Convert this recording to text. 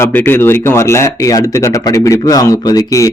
அப்டேட்டும் இது வரைக்கும் வரல. அடுத்த கட்ட படப்பிடிப்பு அவங்க இப்போதைக்கு.